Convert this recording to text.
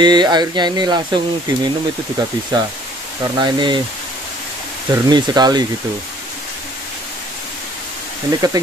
Airnya ini langsung diminum itu juga bisa, karena ini jernih sekali gitu. Ini ketinggian.